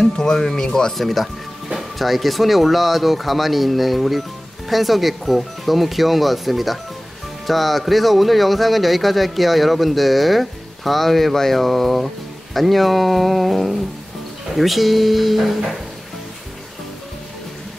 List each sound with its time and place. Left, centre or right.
0.0 s speech: centre
0.9 s speech: centre